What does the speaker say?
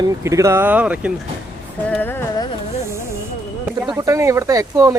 കിടുകിടാ വിറയ്ക്കുന്നു. കുട്ടനെ ഇവിടുത്തെ എക്കോ ഒന്ന്.